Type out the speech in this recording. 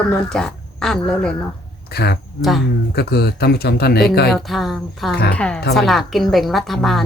นวลจะอ่านแล้วเลยเนาะ ครับ จ้ะ ก็คือท่านผู้ชมท่านไหน เป็น ก็ แนวทางทาง ครับ ค่ะ ถ้าว่า สลากกินแบ่งรัฐบาล